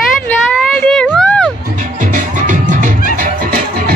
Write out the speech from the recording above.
Ready? Woo!